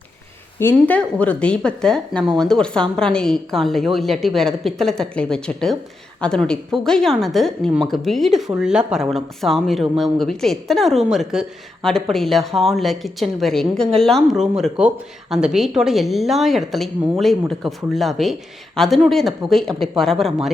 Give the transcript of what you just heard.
இந்த ஒரு தீபத்தை நம்ம வந்து ஒரு சாம்பிராணி கால்லையோ இல்லாட்டி வேறு ஏதாவது பித்தளை தட்டில் வச்சுட்டு அதனுடைய புகையானது நமக்கு வீடு ஃபுல்லாக பரவணும். சாமி ரூமு, உங்கள் வீட்டில் எத்தனை ரூம் இருக்குது, அடுப்படியில், ஹாலில், கிச்சன், வேறு எங்கெங்கெல்லாம் ரூம் இருக்கோ அந்த வீட்டோட எல்லா இடத்துலையும் மூளை முடுக்க ஃபுல்லாகவே அதனுடைய அந்த புகை அப்படி பரவுற மாதிரி.